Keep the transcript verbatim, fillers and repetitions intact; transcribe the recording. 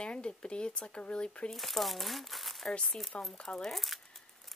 Serendipity. It's like a really pretty foam, or seafoam color.